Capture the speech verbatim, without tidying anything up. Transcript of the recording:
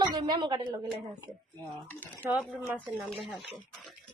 Memo কার্ডের লগে লেখা আছে, সব মাছের নাম লেখা আছে।